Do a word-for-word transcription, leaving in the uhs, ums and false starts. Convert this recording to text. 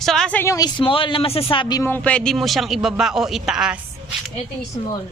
So, asan yung small na masasabi mong pwede mo siyang ibaba o itaas? Ito yung small.